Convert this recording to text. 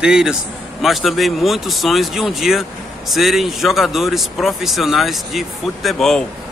Mas também muitos sonhos de um dia serem jogadores profissionais de futebol.